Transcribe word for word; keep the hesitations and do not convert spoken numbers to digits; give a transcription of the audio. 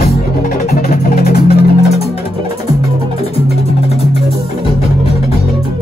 (no speech)